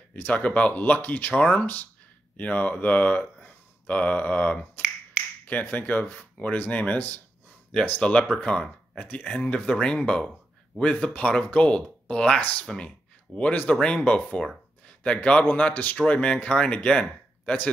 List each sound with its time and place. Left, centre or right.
0.3 s speech: left
12.4 s speech: left
12.6 s speech: centre
15.7 s speech: left